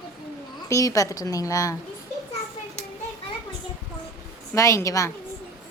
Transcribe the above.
TV பார்த்துட்டு இருந்தீங்களா? வா, இங்கே வா.